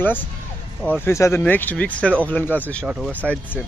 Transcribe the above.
Class, और फिर शायद नेक्स्ट वीक से offline class start होगा शायद से।